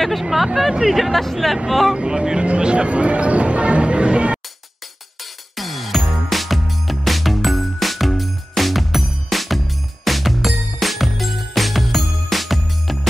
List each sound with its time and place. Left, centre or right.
0.0 s speech: centre
2.0 s speech: centre
5.2 s music: centre